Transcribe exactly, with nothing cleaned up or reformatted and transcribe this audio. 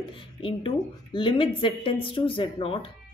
Into limit z tends to z naught.